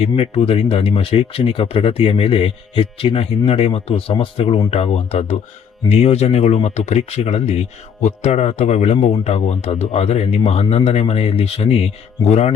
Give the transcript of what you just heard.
ಹಿಮ್ಮೆಟ್ಟುವುದರಿಂದ ನಿಮ್ಮ ಶೈಕ್ಷಣಿಕ ಪ್ರಗತಿಯ ಮೇಲೆ ಹೆಚ್ಚಿನ ಹಿನ್ನಡೆ ಮತ್ತು ಸಮಸ್ಯೆಗಳು ಉಂಟಾಗುವಂಥದ್ದು. ನಿಯೋಜನೆಗಳು ಮತ್ತು ಪರೀಕ್ಷೆಗಳಲ್ಲಿ ಒತ್ತಡ ಅಥವಾ ವಿಳಂಬ ಉಂಟಾಗುವಂಥದ್ದು. ಆದರೆ ನಿಮ್ಮ 11ನೇ ಮನೆಯಲ್ಲಿ ಶನಿ ಗುರಾಣಿ.